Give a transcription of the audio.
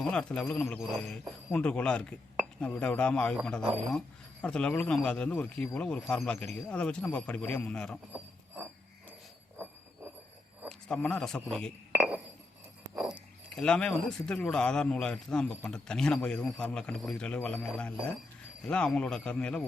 அடுத்த லெவலுக்கு நம்மளுக்கு ஒரு ஊன்றுகோலாக இருக்குது. நம்ம விட விடாமல் ஆய்வு பண்ணுறதாலையும் அடுத்த லெவலுக்கு நமக்கு அதுலேருந்து ஒரு கீ போல் ஒரு ஃபார்முலா கிடைக்கிது. அதை வச்சு நம்ம படிப்படியாக முன்னேறோம். ஸ்தம்பன ரசக்குளிகை எல்லாமே வந்து சித்தர்களோட ஆதார நூலாக எடுத்து தான் நம்ம பண்ணுறது. தனியாக நம்ம எதுவும் ஃபார்முலா கண்டுபிடிக்கிற அளவு வல்லமையெல்லாம் இல்லை. எல்லாம் அவங்களோட கருணையில்.